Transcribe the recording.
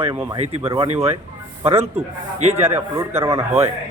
એમાં માહિતી ભરવાની હોય, પરંતુ એ જ્યારે અપલોડ કરવાના હોય.